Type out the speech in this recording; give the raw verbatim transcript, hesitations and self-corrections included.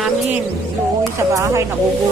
Namin. Uuwi sa bahay, nagugutom.